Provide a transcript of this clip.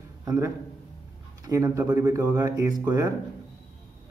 ಅಂದರೆ ಏನಂತ ಬರಿಬೇಕು ಅವಾಗ? A square.